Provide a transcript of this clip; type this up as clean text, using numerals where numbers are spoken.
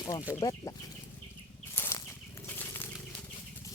อ้อมไปเบิดละ